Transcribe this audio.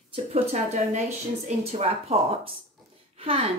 To put our donations into our pots.